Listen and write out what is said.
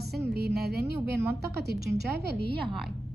السن اللي هذني وبين منطقة ال gingiva اللي هي هاي.